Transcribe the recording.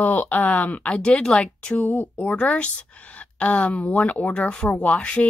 So I did like two orders. One order for washi.